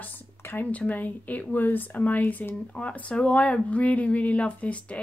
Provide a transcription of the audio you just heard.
Came to me. It was amazing. So I really, really love this deck.